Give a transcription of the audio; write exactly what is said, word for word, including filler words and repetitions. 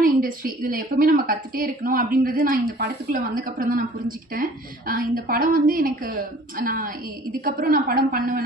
Industry, இதில் எப்பவுமே நம்ம கற்றுட்டே இருக்கணும் அப்படின்றது நான் இந்த படத்துக்குள்ளே வந்ததுக்கப்புறம் தான் நான் புரிஞ்சுக்கிட்டேன். ஆஹ் இந்த படம் வந்து எனக்கு நான் இ- இதுக்கப்புறம் நான் படம் பண்ணுவேன்.